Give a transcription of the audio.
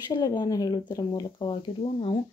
ಕೌಶಲ್ಯಗಳನ್ನು ಹೇಳುವುದರ ಮೂಲಕವಾಗಿಯೂ ನಾವು.